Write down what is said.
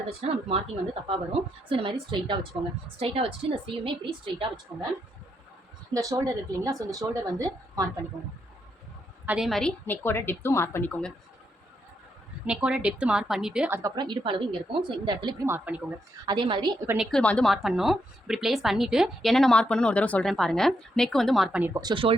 இருந்துச்சுன்னா நமக்கு மார்க்கிங் வந்து தப்பாக வரும். ஸோ இந்த மாதிரி ஸ்ட்ரைட்டாக வச்சுக்கோங்க. ஸ்ட்ரைட்டாக வச்சுட்டு இந்த ஸ்லீவுமே இப்படி ஸ்ட்ரைட்டாக வச்சுக்கோங்க. இந்த ஷோல்டர் இருக்கு இல்லைங்களா? ஸோ இந்த ஷோல்டர் வந்து மார்க் பண்ணிக்கோங்க. அதே மாதிரி நெக்கோட டெப்த்தும் மார்க் பண்ணிக்கோங்க. நெக்கோட டெப்த் மார்க் பண்ணிட்டு அதுக்கப்புறம் இடுப்பு அளவு இங்கே இருக்கும். ஸோ இந்த இடத்துல இப்படி மார்க் பண்ணிக்கோங்க. அதே மாதிரி இப்போ நெக்கு வந்து மார்க் பண்ணோம். இப்படி ப்ளேஸ் பண்ணிட்டு என்னென்ன மார்க் பண்ணணும்னு ஒரு தடவை சொல்கிறேன் பாருங்க. நெக் வந்து மார்க் பண்ணியிருக்கோம். So shoulder.